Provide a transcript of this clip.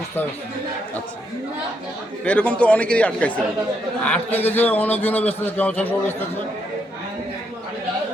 আচ্ছা, তো এরকম তো অনেকেরই আটকাইছে। আটকে গেছে, অনেকজনও ব্যস্ত আছে, কেউ 600 ব্যস্ত আছে।